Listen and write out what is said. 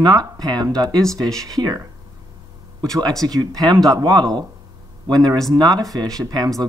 Not pam.isFish here, which will execute pam.waddle when there is not a fish at Pam's